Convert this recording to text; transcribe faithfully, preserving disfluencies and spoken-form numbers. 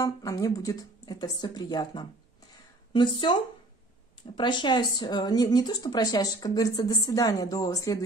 А мне будет это все приятно. Ну все, прощаюсь, не, не то что прощаюсь, как говорится, до свидания, до следующего.